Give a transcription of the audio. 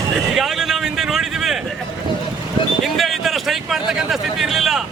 ಈಗಾಗಲೇ ನಾವು ಹಿಂದೆ ನೋಡಿದ್ದೀವಿ, ಹಿಂದೆ ಈ ತರ ಸ್ಟ್ರೈಕ್ ಮಾಡ್ತಕ್ಕಂಥ ಸ್ಥಿತಿ ಇರಲಿಲ್ಲ.